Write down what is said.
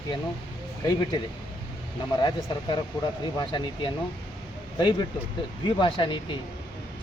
ನೀತಿಯನ್ನು ಕೈಬಿಟ್ಟಿದೆ. ನಮ್ಮ ರಾಜ್ಯ ಸರ್ಕಾರ ಕೂಡ ತ್ರಿಭಾಷಾ ನೀತಿಯನ್ನು ಕೈಬಿಟ್ಟು ದ್ವಿಭಾಷಾ ನೀತಿ.